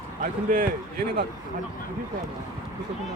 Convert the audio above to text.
아니 근데 얘네가 다 가질 거 아니야. 그렇게 생각.